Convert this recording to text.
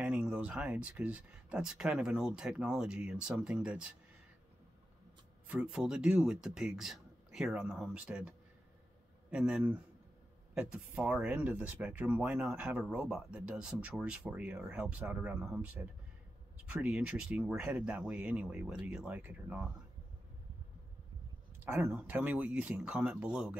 Tanning those hides, because that's kind of an old technology and something that's fruitful to do with the pigs here on the homestead. And then at the far end of the spectrum, why not have a robot that does some chores for you or helps out around the homestead? It's pretty interesting. We're headed that way anyway, whether you like it or not. I don't know. Tell me what you think. Comment below,